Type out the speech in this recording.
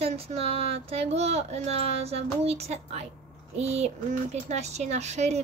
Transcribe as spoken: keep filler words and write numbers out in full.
Na tego, na zabójcę aj, i mm, piętnaście na szeryfa.